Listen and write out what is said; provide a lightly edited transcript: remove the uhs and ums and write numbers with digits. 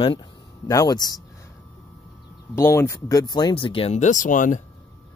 Now it's blowing good flames again. This one,